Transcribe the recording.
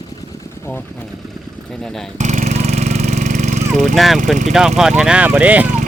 โอ้ย เป็นอะไร สูบน้ำขึ้นพี่น้อง ฮอดไฮ่นาบ่เด้